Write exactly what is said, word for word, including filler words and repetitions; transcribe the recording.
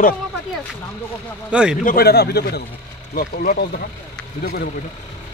মই পাতি আছো। ভিডিঅ' কৰি থাকা, ভিডিঅ' কৰি থাকক। লোৱা, টৰ্চ দেখা, ভিডিঅ' কৰি থাকক, কৈ থাকক।